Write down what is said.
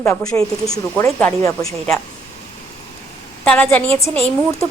ব্যবসায়ী থেকে শুরু করে গাড়ি ব্যবসায়ীরা। তারা জানিয়েছেন, এই মুহূর্তে।